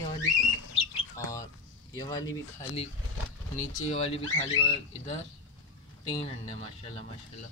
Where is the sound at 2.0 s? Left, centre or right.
Centre.